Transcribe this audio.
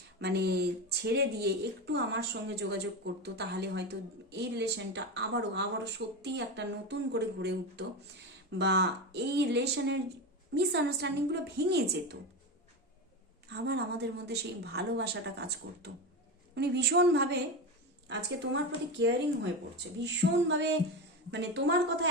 মানে ছেড়ে দিয়ে একটু আমার সঙ্গে যোগাযোগ করতো, তাহলে হয়তো এই রিলেশনটা আবারও আবারও সত্যিই একটা নতুন করে গড়ে উঠতো, বা এই রিলেশনের মিসআন্ডারস্ট্যান্ডিংগুলো ভেঙে যেত, আবার আমাদের মধ্যে সেই ভালোবাসাটা কাজ করতো। উনি ভীষণভাবে আজকে তোমার প্রতি কেয়ারিং হয়ে পড়ছে, ভীষণভাবে মানে তোমার কথা।